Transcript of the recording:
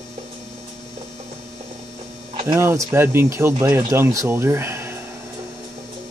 Well, it's bad being killed by a dung soldier.